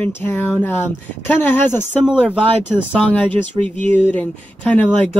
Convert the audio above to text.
In town, kind of has a similar vibe to the song I just reviewed, and kind of like.